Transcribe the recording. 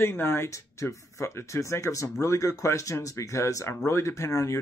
Night to think of some really good questions, because I'm really depending on you.